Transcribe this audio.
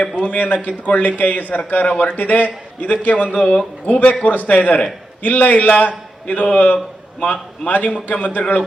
ಭೂಮಿಯನ್ನು ಕಿತ್ಕೊಳ್ಳಿಕ್ಕೆ ಈ ಸರ್ಕಾರ ಹೊರಟಿದೆ. ಇದಕ್ಕೆ ಒಂದು ಗೂಬೆ ಕೂರಿಸ್ತಾ ಇದ್ದಾರೆ. ಇಲ್ಲ ಇಲ್ಲ, ಇದು ಮಾಜಿ ಮುಖ್ಯಮಂತ್ರಿಗಳು.